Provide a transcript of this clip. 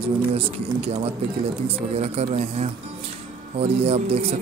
Juniors की इनकी आमद पे क्लैपिंग्स वगैरह कर रहे हैं। और ये आप देख सकते।